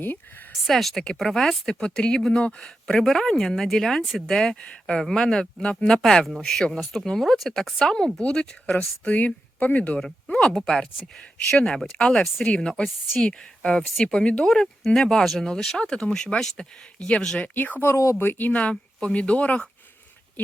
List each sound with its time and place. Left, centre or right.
0.6 s speech: centre
8.2 s speech: centre
10.0 s speech: centre
17.5 s speech: left
17.9 s speech: left
18.2 s speech: left